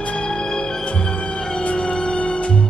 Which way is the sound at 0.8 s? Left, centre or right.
Left.